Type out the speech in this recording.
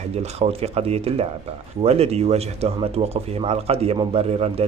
للخوض في قضية اللاعب، والذي يواجه تهمة وقوفه مع القضية، مبررا.